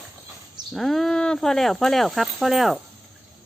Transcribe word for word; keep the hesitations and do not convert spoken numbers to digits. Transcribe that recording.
เออพอแล้วพอแล้วครับพอแล้ว